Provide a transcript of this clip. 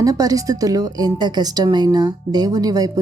మన పరిస్థితులు ఎంత కష్టమైనా దేవుని వైపు.